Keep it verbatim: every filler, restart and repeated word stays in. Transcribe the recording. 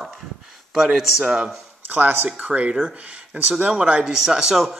But it's a classic crater. And so then what I decide, so.